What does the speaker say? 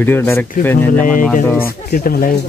Video direct ᱯᱮ ᱧᱮᱞ ᱧᱟᱢᱟ᱾ ᱱᱚᱣᱟ ᱫᱚ ᱥᱠᱨᱤᱯᱴ ᱮᱢ ᱞᱟᱹᱭ᱾